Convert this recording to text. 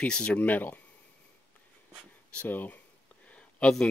Pieces are metal. So other than